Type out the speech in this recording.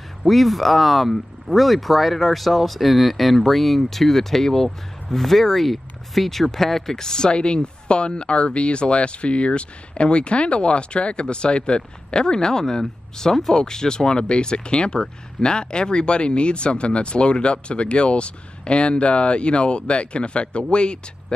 We've really prided ourselves in bringing to the table very feature-packed, exciting, fun RVs the last few years, and we kind of lost track of the sight that every now and then some folks just want a basic camper. Not everybody needs something that's loaded up to the gills, and you know, that can affect the weight.